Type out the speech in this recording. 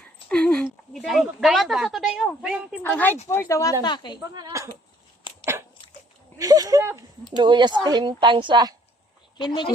Dawata sa to day oh. Ang height for dawata kay. Luyas kahimtang sa. Kini.